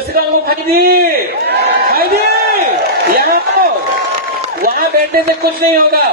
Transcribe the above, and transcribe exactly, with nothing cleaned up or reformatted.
Bwskango phaidi, phaidi, यहाँ आओ, वहां बैठने से कुछ नहीं होगा।